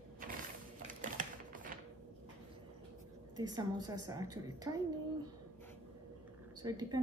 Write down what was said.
These samosas are actually tiny, so it depends.